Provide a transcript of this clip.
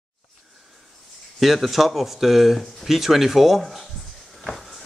Here at the top of the P24.